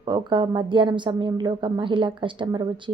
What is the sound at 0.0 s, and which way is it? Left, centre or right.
A woman's voice, centre.